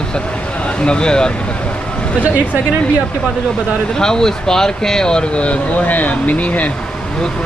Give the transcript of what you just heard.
90,000 रुपये तक का। अच्छा, एक सेकंड हैंड भी आपके पास है जो आप बता रहे थे ना? हाँ, वो स्पार्क है और वो है मिनी है, वो।